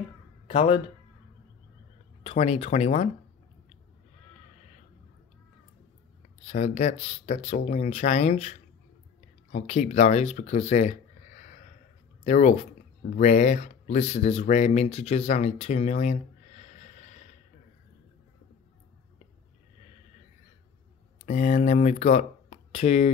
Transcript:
Coloured, 2021. So that's all in change. I'll keep those because they're all rare, listed as rare mintages, only 2 million. And then we've got two